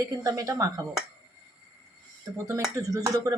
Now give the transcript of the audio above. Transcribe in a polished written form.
কিন্তু আমি এটা মাখাবো। তো প্রথমে একটু ঝুরো ঝুরো করে।